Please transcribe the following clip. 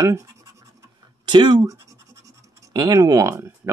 2, and 1.